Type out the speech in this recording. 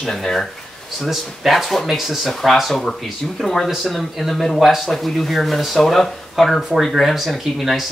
In there. So that's what makes this a crossover piece. You can wear this in the Midwest like we do here in Minnesota. 140 grams is going to keep me nice.